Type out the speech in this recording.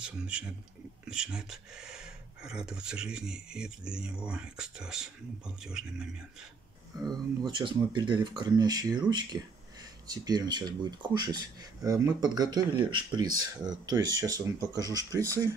Он начинает радоваться жизни, и это для него экстаз, ну, балдежный момент. Ну, вот сейчас мы передали в кормящие ручки. Теперь он сейчас будет кушать. Мы подготовили шприц. То есть сейчас я вам покажу шприцы.